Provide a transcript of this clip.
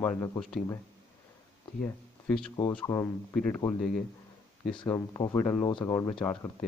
Marginal costing में, ठीक है। फिक्स्ड कॉस्ट को हम पीरियड कॉस्ट लेंगे, जिसका हम profit and loss account में चार्ज करते हैं।